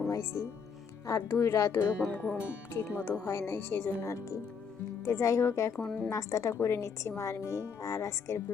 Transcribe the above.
ঘুমাইছি, আর 2 রাত ওরকম ঘুম ঠিক মতো হয় নাই, সেই জন্য আর কি। তো যাই হোক, এখন নাস্তাটা করে নিচ্ছি মা আর মেয়ে। আর আজকের।